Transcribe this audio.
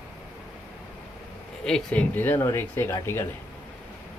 एक से एक डिज़ाइन और एक से एक आर्टिकल है।